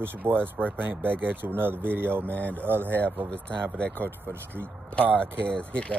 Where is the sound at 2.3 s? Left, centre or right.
Left.